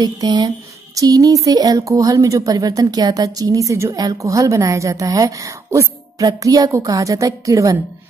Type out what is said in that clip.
देखते हैं चीनी से अल्कोहल में जो परिवर्तन किया था, चीनी से जो अल्कोहल बनाया जाता है उस प्रक्रिया को कहा जाता है किण्वन।